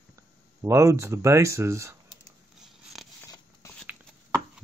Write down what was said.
Loads the bases.